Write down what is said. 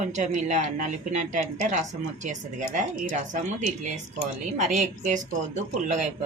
కొంచెం ఇలా నలిపినట్టు అంటే రసం వచ్చేస్తుంది కదా, ఈ రసము దీంట్లో వేసుకోవాలి. మరీ ఎక్కువ వేసుకోవద్దు, పుల్లగా అయిపోతుంది.